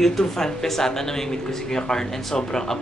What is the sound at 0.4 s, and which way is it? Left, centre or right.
Speech, centre.